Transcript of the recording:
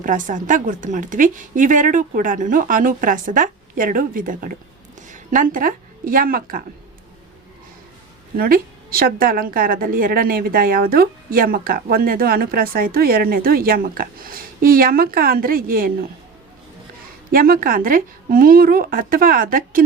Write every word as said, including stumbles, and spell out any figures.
ಅನುಪ್ರಾಸ ಅಂತ ಗುರುತು ಮಾಡ್ತೀವಿ. ಇವೆರಡೂ ಕೂಡ ಅನುಪ್ರಾಸದ ಎರಡು ವಿಧಗಳು. ನಂತರ ಯಮಕ. ನೋಡಿ, ಶಬ್ದ ಅಲಂಕಾರದಲ್ಲಿ ಎರಡನೇ ವಿಧ ಯಾವುದು? ಯಮಕ. ಒಂದನೇದು ಅನುಪ್ರಾಸ ಆಯಿತು, ಎರಡನೇದು ಯಮಕ. ಈ ಯಮಕ ಅಂದರೆ ಏನು? ಯಮಕ ಅಂದರೆ ಮೂರು ಅಥವಾ ಅದಕ್ಕಿಂತ.